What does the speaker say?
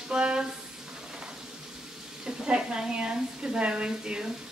Gloves to protect my hands, because I always do.